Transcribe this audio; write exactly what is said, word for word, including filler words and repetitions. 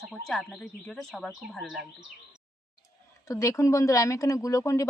আশা করছি আপনাদের ভিডিওটা সবার খুব ভালো লাগবে। তো দেখুন বন্ধুরা, আমি এখানে গ্লুকন-ডি।